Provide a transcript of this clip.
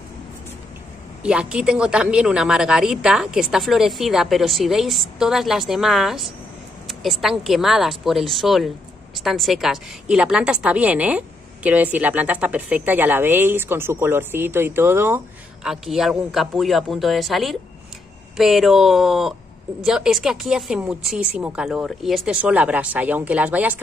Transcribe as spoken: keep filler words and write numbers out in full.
Y aquí tengo también una margarita que está florecida, pero si veis todas las demás están quemadas por el sol, están secas. Y la planta está bien, ¿eh? Quiero decir, la planta está perfecta, ya la veis, con su colorcito y todo. Aquí algún capullo a punto de salir, pero yo, es que aquí hace muchísimo calor y este sol abrasa, y aunque las vayas